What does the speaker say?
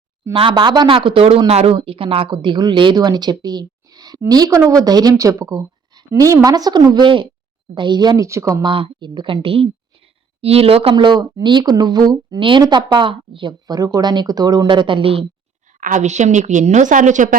నా బాబా నాకు తోడు ఉన్నారు, ఇక నాకు దిగులు లేదు అని చెప్పి నీకు నువ్వు ధైర్యం చెప్పుకో. నీ మనసుకు నువ్వే ధైర్యాన్ని ఇచ్చుకోమ్మా. ఎందుకంటే ఈ లోకంలో నీకు నువ్వు నేను తప్ప ఎవ్వరూ కూడా నీకు తోడు ఉండరు తల్లి. ఆ విషయం నీకు ఎన్నోసార్లు చెప్పాను.